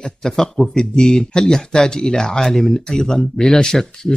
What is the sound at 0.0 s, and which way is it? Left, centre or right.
Speech, centre.